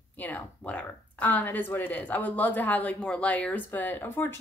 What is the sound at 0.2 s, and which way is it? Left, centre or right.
Speech, centre.